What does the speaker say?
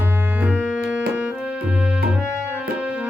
(no speech)